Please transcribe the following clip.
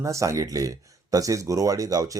सांगितले. तसेच गुरुवाडी गावचे.